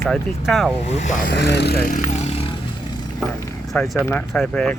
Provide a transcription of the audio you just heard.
สายที่ 9 หรือเปล่าไม่แน่ใจ ใครชนะใครแพ้